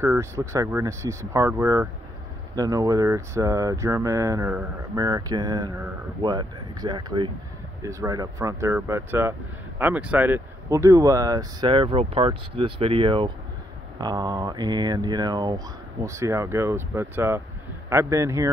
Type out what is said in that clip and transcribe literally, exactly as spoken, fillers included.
Looks like we're gonna see some hardware. Don't know whether it's uh, German or American or what exactly is right up front there, but uh, I'm excited. We'll do uh, several parts to this video, uh, and you know, we'll see how it goes. But uh, I've been here.